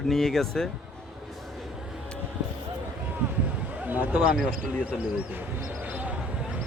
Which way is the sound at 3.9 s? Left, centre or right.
Right.